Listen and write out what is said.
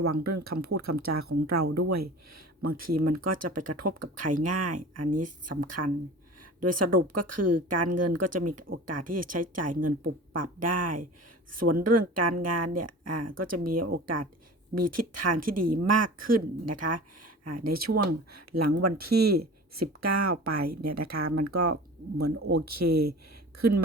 วังเรื่องคำพูดคำจาของเราด้วย บางทีมันก็จะไปกระทบกับใครง่าย อันนี้สำคัญ โดยสรุปก็คือการเงินก็จะมีโอกาสที่จะใช้จ่ายเงินปุบปับได้ ส่วนเรื่องการงานเนี่ยก็จะมีโอกาสมีทิศทางที่ดีมากขึ้นนะคะ ในช่วงหลังวันที่ 19 ไปเนี่ยนะคะ มันก็เหมือนโอเคขึ้น